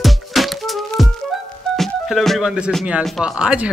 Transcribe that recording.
Hello everyone, this is me Alpha. आज है।